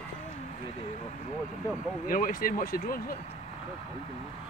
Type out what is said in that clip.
Ready to rock and roll. You know what to stay and watch the drones, look.